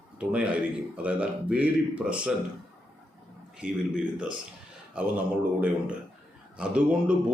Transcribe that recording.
തുണയായിരിക്കും. അതായത് at very present He will be with us. അവൻ നമ്മളുടെ കൂടെയുണ്ട്. അതുകൊണ്ട്.